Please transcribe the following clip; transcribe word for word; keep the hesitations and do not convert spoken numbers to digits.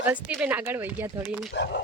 હસ્તીબેન આગળ વહી ગયા થોડીને.